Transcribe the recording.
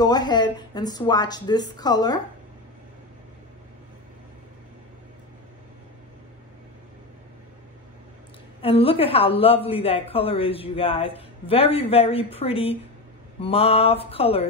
Go ahead and swatch this color. And look at how lovely that color is, you guys. Very, very pretty mauve color.